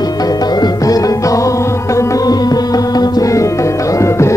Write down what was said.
और तेरी मौत।